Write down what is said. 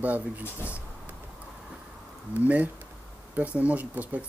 Avec justice. Mais, personnellement, je ne pense pas que